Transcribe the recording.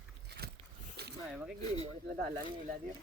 May makikimo sila dalan nila di.